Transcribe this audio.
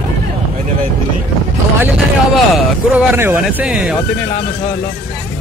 अहिलेलाई यति नै। अब अहिले नै अब कुरो गर्ने हो भने चाहिँ अति नै लामो छ। ल।